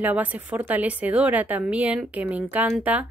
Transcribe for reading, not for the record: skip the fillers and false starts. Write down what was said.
La base fortalecedora también, que me encanta.